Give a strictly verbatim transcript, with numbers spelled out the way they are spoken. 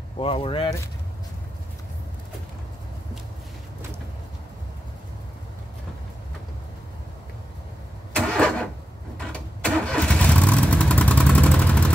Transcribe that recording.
While we're at it.